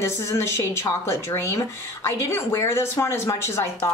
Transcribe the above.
This is in the shade Chocolate Dream. I didn't wear this one as much as I thought.